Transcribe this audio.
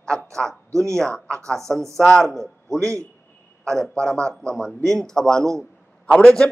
આખા દુનિયા, આખા સંસારને ભૂલી અને પરમાત્મામાં લીન થવાનું આવડે છે.